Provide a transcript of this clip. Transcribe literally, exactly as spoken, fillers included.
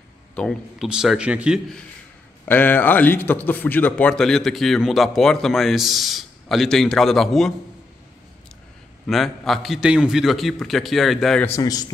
Então, tudo certinho aqui. É, ali que tá toda fodida a porta ali, tem que mudar a porta, mas ali tem a entrada da rua, né? Aqui tem um vidro aqui, porque aqui a ideia era ser um estúdio.